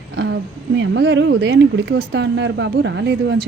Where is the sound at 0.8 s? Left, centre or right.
Right.